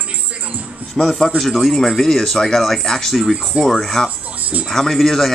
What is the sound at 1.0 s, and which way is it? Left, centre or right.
A man's voice, centre.